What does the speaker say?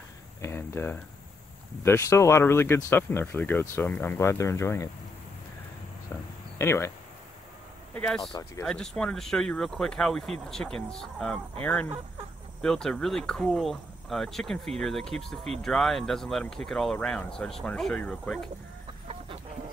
And there's still a lot of really good stuff in there for the goats, so I'm glad they're enjoying it. So anyway. Hey guys, I just wanted to show you real quick how we feed the chickens. Aaron built a really cool chicken feeder that keeps the feed dry and doesn't let them kick it all around. So I just wanted to show you real quick.